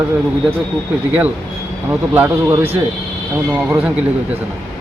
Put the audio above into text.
রুগীটা তো খুব ক্রিটিক্যাল, আমরা তো ব্লাডও জোগাড় হয়েছে, এখন অপারেশন কিলে হইতেছে না।